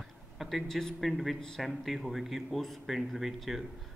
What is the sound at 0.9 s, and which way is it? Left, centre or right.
Speech, centre.